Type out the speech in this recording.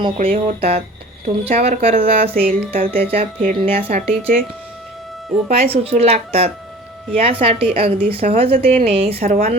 मोकळे होतात. तुमच्यावर कर्ज असेल तर त्याच्या फेडण्यासाठीचे उपाय सुचू लागतात. यासाठी अगदी सहजतेने सर्वांना.